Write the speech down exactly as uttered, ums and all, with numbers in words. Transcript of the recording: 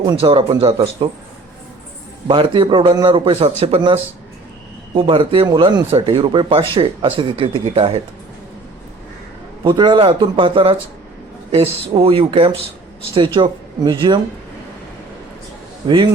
उंचावर आपण जात असतो. भारतीय प्रौढांना रुपये सातशे पन्नास व भारतीय मुलांसाठी रुपये पाचशे असे तिथले तिकीट आहेत. पुतळ्याला आतून पाहतानाच S O U campus, Statue of museum, viewing.